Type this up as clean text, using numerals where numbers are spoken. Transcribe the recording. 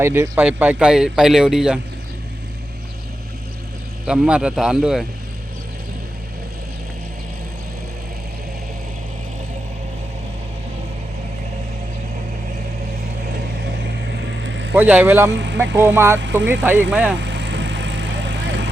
ไปไกลไปเร็วดีจัง ตามมาตรฐานด้วย พ่อใหญ่เวลาแมคโครมาตรงนี้ไถอีกไหมอะ?